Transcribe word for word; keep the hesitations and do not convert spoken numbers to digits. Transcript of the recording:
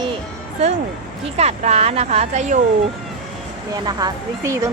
ซึ่งพิกัดร้านนะคะจะอยู่ เนี่ยนะคะบิ๊กซีตรง